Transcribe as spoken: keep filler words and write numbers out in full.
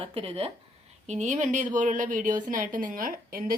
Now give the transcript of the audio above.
മറക്കരുത്. ഇനിയും എന്റെ ഇതുപോലുള്ള വീഡിയോസിനായിട്ട് നിങ്ങൾ എന്റെ.